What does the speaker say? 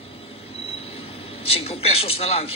5 pesos na lang.